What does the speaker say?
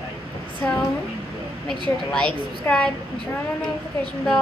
So make sure to like, subscribe, and turn on the notification bell.